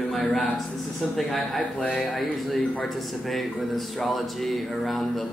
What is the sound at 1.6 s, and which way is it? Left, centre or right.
Speech, left.